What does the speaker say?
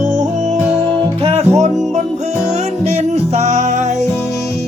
แค่คนบนพื้นดินทราย